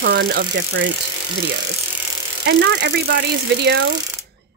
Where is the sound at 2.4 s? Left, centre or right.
Right.